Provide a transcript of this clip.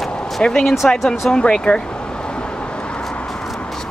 Everything inside's on its own breaker.